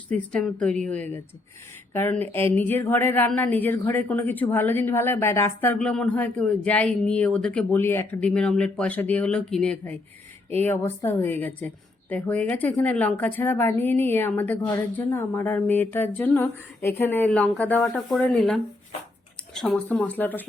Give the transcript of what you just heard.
System তৈরি হয়ে গেছে। কারণ নিজের ঘরের রান্না, নিজের ঘরে কোনো কিছু ভালো জিনিস ভালো হয়, বা রাস্তারগুলো মনে হয় যাই নিয়ে ওদেরকে বলি একটা ডিমের অমলেট পয়সা দিয়ে হলেও কিনে খাই, এই অবস্থা হয়ে গেছে। তাই হয়ে গেছে। এখানে লঙ্কা ছাড়া বানিয়ে নিয়ে আমাদের ঘরের জন্য, আমার আর মেয়েটার জন্য এখানে লঙ্কা দেওয়াটা করে নিলাম। সমস্ত মশলা টশলা।